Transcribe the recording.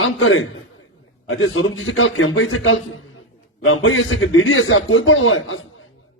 કામ કરે. આજે સ્વરૂપજી છે, કાલ ખેમભાઈ છે, કાલ રામભાઈ હશે કે ડીડી હશે, આ કોઈ પણ હોય.